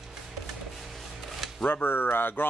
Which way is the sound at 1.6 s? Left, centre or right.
Left.